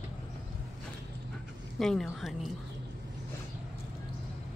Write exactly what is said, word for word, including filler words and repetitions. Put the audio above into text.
I know, honey.